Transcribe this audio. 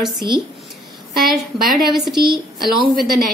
C, where biodiversity along with the